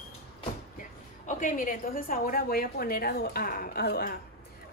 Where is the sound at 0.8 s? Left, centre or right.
Left.